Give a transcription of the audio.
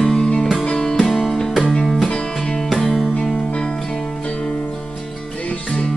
They say.